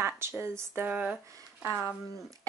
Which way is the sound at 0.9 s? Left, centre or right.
Centre.